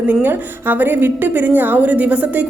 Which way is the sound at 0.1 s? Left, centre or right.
Right.